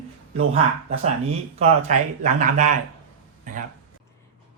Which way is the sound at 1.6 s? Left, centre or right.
Right.